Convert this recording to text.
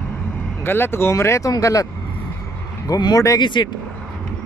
गलत घूम रहे तुम, गलत मुड़ेगी सीट।